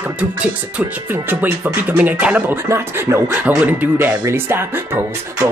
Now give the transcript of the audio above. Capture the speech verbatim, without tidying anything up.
I'm two ticks, a twitch, a flinch away from becoming a cannibal. Not, no, I wouldn't do that. Really stop, pose,